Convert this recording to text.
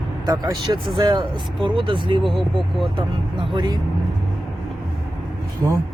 Так, а що це за споруда з лівого боку там на горі? Что?